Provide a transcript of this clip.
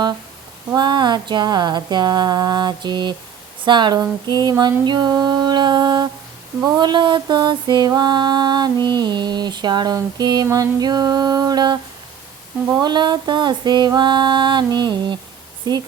वाचा त्याची. साळुंकी मंजूळ बोलत सेवानी, साळुंकी मंजूळ बोलत सेवानी.